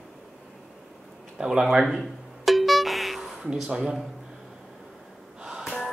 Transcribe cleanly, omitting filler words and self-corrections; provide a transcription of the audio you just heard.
Kita ulang lagi. Ini Soyeon.